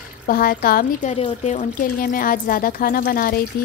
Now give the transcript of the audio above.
बाहर काम नहीं कर रहे होते, उनके लिए मैं आज ज़्यादा खाना बना रही थी।